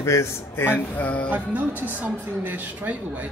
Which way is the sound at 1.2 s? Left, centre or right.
Right.